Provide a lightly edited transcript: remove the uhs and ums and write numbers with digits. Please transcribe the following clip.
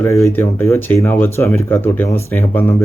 ఏవైతే ఉంటాయో చైనా అవ్వచ్చు, అమెరికాతో ఏమో స్నేహబంధం.